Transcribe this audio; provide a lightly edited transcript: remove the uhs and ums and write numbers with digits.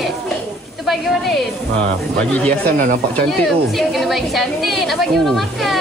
Kita bagi oren. Ha, bagi hiasan lah, nampak cantik tu. Mesti kena bagi cantik, nak bagi orang makan.